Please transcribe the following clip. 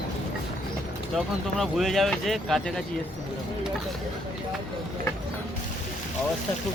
তখন তোমরা বুঝে যাবে যে কাছাকাছি এসছে মোটামুটি। অবস্থা খুব।